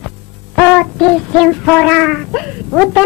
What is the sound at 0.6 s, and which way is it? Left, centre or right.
Child singing, centre.